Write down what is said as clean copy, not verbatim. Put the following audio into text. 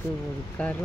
Carro.